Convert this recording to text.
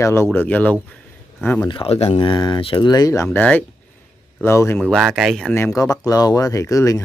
Giao lưu được giao lưu. Đó, mình khỏi cần xử lý làm đế. Lô thì 13 cây, anh em có bắt lô á, thì cứ liên